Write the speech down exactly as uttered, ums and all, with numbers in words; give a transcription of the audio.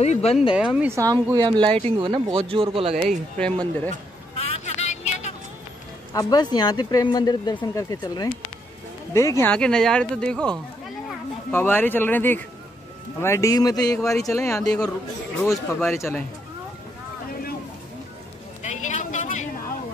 अभी बंद है मम्मी, शाम को यहाँ लाइटिंग हो ना बहुत जोर को लगा है। प्रेम मंदिर है। अब बस यहाँ से प्रेम मंदिर दर्शन करके चल रहे हैं। देख यहाँ के नज़ारे तो देखो, फव्वारे चल रहे हैं। देख हमारे डी में तो एक बार ही चले, यहाँ देखो रोज फव्वारे चले।